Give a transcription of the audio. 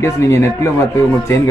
நீங்கள் நெட்டில் பார்த்து உங்கள் செயின்.